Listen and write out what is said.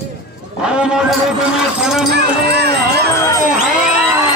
పరమోద.